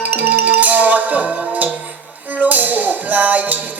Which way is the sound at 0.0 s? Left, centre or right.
Right.